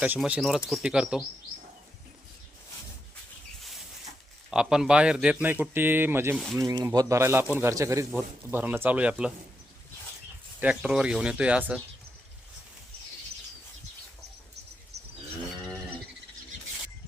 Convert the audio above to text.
अशी मशीनवरच कुट्टी करतो आपण, बाहेर देत नाही कुट्टी. म्हणजे भोत भरायला आपण घरच्या घरीच भोत भरणं चालू आहे आपलं. ट्रॅक्टरवर घेऊन येतोय असं.